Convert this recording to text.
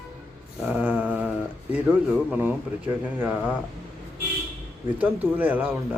ఈరోజు మనం ప్రత్యేకంగా వితంతువులు ఎలా ఉండాలి.